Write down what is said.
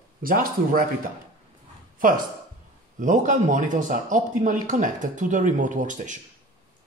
Just to wrap it up. First, local monitors are optimally connected to the remote workstation.